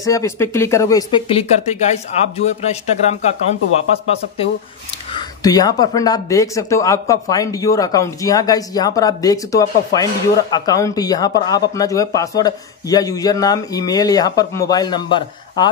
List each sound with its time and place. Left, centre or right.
0.0 s speech: centre
5.1 s speech: centre